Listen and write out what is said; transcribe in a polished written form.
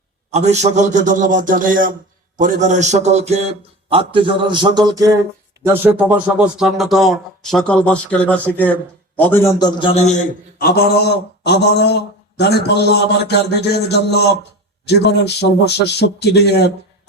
আমি সকলকে ধন্যবাদ জানাই, পরিবারের সকলকে, আত্মীয়জনের সকলকে, দেশে প্রবাস অবস্থানরত সকল বাঁশখালীবাসীকে অভিনন্দন জানিয়ে আবারও আবারও দাঁড়িপাল্লা মার্কার বিজয়ের জন্য জীবনের সর্বশেষ শক্তি দিয়ে।